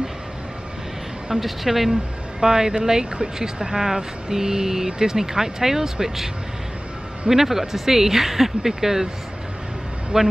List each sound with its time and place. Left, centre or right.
1.4 s speech: centre
2.4 s speech: centre
10.1 s speech: right